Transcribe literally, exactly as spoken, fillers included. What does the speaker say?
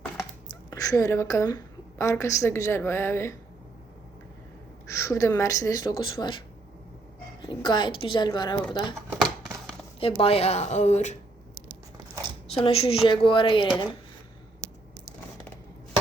Şöyle bakalım. Arkası da güzel bayağı bir. Şurada Mercedes logosu var. Yani gayet güzel bir araba bu da. Ve bayağı ağır. Sonra şu Jaguar'a gelelim.